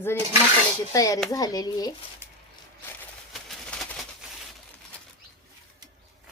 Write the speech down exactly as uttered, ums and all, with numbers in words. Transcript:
जणीत मसाल्याची तयारी झालेली आहे.